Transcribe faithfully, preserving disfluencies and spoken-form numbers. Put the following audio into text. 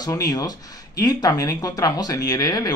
Unidos. Y también encontramos el I R L.